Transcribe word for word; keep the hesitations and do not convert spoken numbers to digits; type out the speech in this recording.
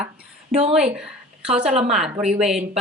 โดยเขาจะละหมาดบริเวณ